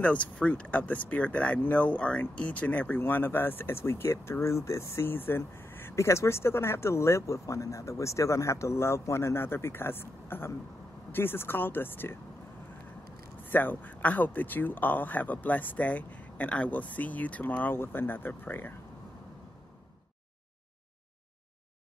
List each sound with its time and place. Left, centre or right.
0.0 s speech: left
13.5 s speech: left